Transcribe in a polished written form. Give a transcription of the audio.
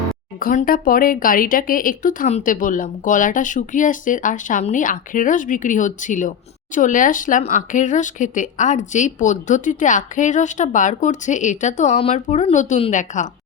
এক ঘন্টা পরে গাড়িটাকে একটু থামতে বললাম, গলাটা শুকিয়ে আসছে আর সামনেই আখের রস বিক্রি হচ্ছিল। চলে আসলাম আখের রস খেতে। আর যেই পদ্ধতিতে আখের রসটা বার করছে এটা তো আমার পুরো নতুন দেখা।